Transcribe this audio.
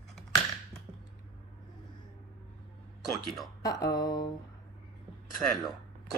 Κόκκινο. Uh-oh. Θέλω.